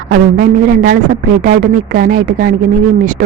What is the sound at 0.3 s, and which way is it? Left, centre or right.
A woman's voice, right.